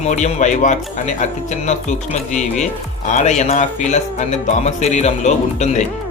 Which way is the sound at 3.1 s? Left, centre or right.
Left.